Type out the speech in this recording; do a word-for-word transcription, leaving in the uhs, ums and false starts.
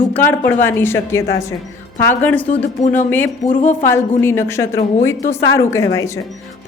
દુકાળ પડવાની શક્યતા છે. ફાગણ સુદ પૂનમે પૂર્વ ફાલ્ગુની નક્ષત્ર હોય તો સારું કહેવાય છે.